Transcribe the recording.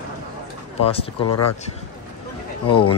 Paste colorate. Oh, un